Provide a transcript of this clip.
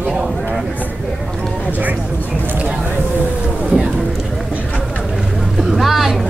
Nine.